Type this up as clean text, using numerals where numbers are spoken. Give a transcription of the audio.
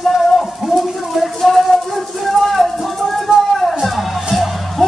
加油！胡志伟加油！日起来，同队。